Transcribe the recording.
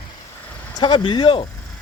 차가 밀려.